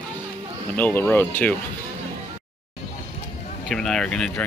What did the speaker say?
In the middle of the road, too. Kim and I are going to drink.